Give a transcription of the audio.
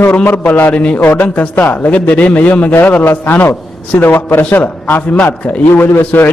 Horumar ballaadhini oo dhan kasta laga dareemayo magaalada Laascaanood, sida waxbarashada, caafimaadka iyo weliba soo.